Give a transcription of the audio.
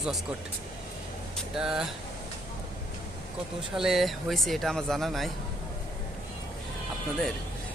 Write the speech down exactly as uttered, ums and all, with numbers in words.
Judge court. এটা কত সালে হয়েছে এটা আমার জানা নাই আপনাদের।